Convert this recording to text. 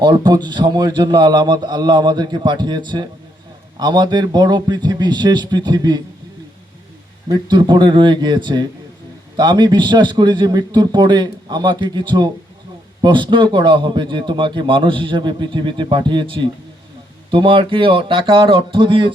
অল্প সময়ের জন্য আল্লাহ আমাদেরকে পাঠিয়েছে। আমাদের বড় পৃথিবী, শেষ পৃথিবী মৃত্যুর পরে রয়ে গিয়েছে। তা আমি বিশ্বাস করি যে মৃত্যুর পরে আমাকে কিছু প্রশ্ন করা হবে যে তোমাকে মানুষ হিসেবে পৃথিবীতে পাঠিয়েছি, তোমাকে টাকার অর্থ দিয়েছি।